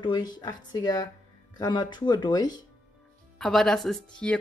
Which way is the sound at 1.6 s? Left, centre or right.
Left.